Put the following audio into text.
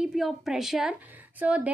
Keep your pressure. So.